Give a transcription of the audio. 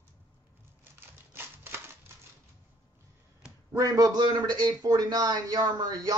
Rainbow Blue, number to 849, Jaromir.